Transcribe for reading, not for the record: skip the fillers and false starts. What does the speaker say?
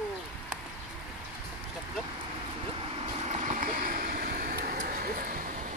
Stop, stop, stop.